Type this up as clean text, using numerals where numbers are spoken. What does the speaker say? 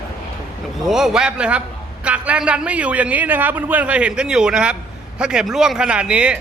โอ้โหแวบเลยครับ กักแรงดันไม่อยู่อย่างนี้นะครับ เพื่อนๆเคยเห็นกันอยู่นะครับ ถ้าเข็มร่วงขนาดนี้